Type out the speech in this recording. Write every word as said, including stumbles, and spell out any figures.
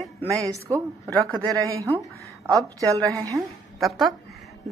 मैं इसको रख दे रही हूँ। अब चल रहे हैं तब तक।